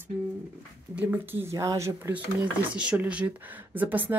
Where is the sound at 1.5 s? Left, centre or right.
Right.